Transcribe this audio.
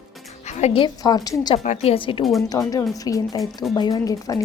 ಹಾಗೆ ಫಾರ್ಚೂನ್ ಚಪಾತಿ ಹಸಿಟ್ಟು ಒಂದು ತೊಗೊಂಡ್ರೆ ಒಂದು ಫ್ರೀ ಅಂತ ಇತ್ತು, by one get one.